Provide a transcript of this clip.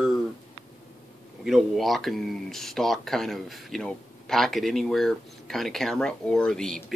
You know, walk and stalk kind of, you know, pack it anywhere kind of camera, or the